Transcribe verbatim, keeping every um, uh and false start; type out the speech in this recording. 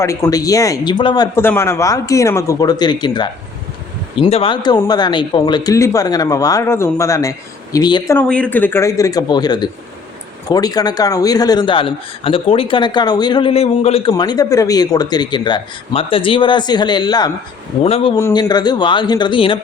பாடிக்கொண்டு ஏன் இவ்வளவு அற்புதமான வாழ்க்கையை நமக்கு கொடுத்திருக்கின்றார். இந்த வாழ்க்கை உண்மைதானே? இப்போ உங்களை கிள்ளி பாருங்க, நம்ம வாழ்றது உண்மைதானே? இது எத்தனை உயிருக்கு இது கிடைத்திருக்க போகிறது? கோடிக்கணக்கான உயிர்கள் இருந்தாலும் அந்த கோடிக்கணக்கான உயிர்களிலே உங்களுக்கு மனித பிறவியை கொடுத்திருக்கின்றார். மற்ற ஜீவராசிகள் எல்லாம் உணவு உண்கின்றது, வாழ்கின்றது, இன.